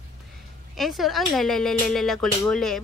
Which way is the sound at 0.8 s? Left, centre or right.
Centre.